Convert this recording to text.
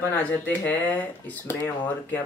अपन आ जाते हैं इसमें और क्या।